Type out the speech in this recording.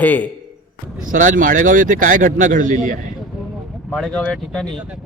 Sir, आज माळेगाव येथे काय घटना घडलेली आहे? माळेगाव या ठिकाणी.